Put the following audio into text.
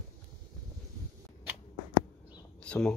Some